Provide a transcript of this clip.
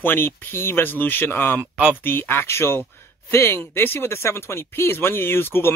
720p resolution of the actual thing. They see with the 720p is when you use Google